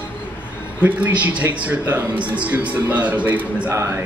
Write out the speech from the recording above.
Quickly she takes her thumbs and scoops the mud away from his eye.